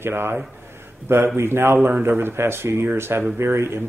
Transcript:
Eye, but we've now learned over the past few years have a very